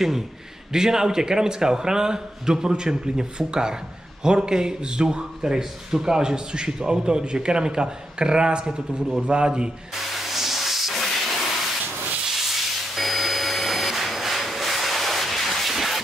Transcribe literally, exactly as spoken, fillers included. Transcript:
Když je na autě keramická ochrana, doporučujem klidně fukar. Horký vzduch, který dokáže sušit to auto, když je keramika, krásně to tu vodu odvádí.